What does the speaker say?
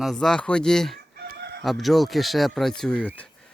На заході, а бджолки ще працюють.